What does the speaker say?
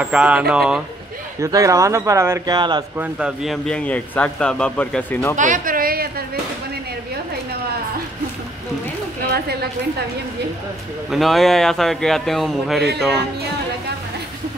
Acá no. Yo estoy grabando para ver que haga las cuentas bien, bien y exactas, va, porque si no, pues... Vaya, pero ella tal vez se pone nerviosa y no va... Lo bueno que no va a hacer la cuenta bien, bien. Bueno, ella ya sabe que ya tengo mujer y todo. Le da miedo la cámara.